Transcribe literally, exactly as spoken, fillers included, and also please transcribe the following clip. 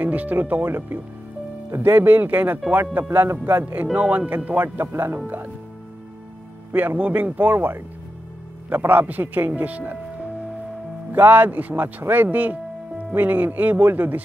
And this truth to all of you. The devil cannot thwart the plan of God and no one can thwart the plan of God. We are moving forward. The prophecy changes not. God is much ready, willing and able to.